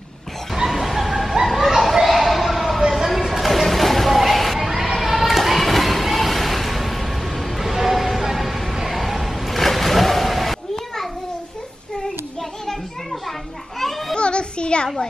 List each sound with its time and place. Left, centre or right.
0.7 s bow-wow: centre
1.5 s children playing: centre
2.9 s a sound: centre
13.7 s children playing: centre
14.1 s children playing: left